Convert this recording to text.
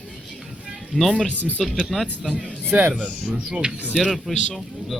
Номер 715 там. Сервер пройшов. Сервер пройшов. Да.